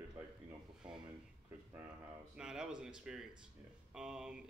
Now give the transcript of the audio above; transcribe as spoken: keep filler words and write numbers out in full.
Like, you know, performing Chris Brown house. Nah, that was an experience. Yeah. Um,